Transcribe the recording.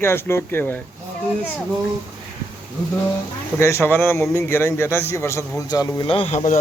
કે શ્લોક કહેવાય. શ્લોક, રુદ્ર. તો કે સવારના મમ્મી ઘેર આવીને બેઠા છીએ, વરસાદ ફૂલ ચાલુ એટલે આ બધા.